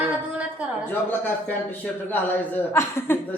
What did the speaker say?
उन्हात करावं लागतं. जॉबला काय पॅन्ट शर्ट घालायचं इथं.